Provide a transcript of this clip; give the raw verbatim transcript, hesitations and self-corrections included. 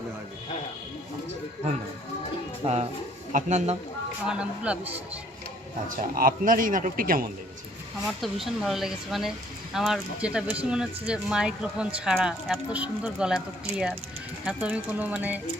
ধন্যবাদ। আহ, আপনার নাম? আমার নাম বুলা বিশ্বাস। আচ্ছা, আপনার এই নাটকটি কেমন লেগেছে? আমার তো ভীষণ ভালো লেগেছে। মানে আমার যেটা বেশি মনে হচ্ছে যে মাইক্রোফোন ছাড়া এত সুন্দর গলা, এত ক্লিয়ার, এত আমি কোনো মানে।